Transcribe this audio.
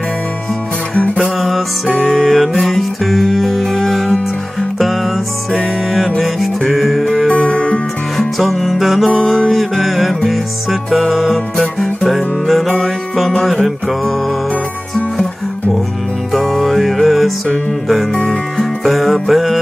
Dass er nicht hört, dass er nicht hört, sondern eure Missetaten trennen euch von eurem Gott und eure Sünden verbergen.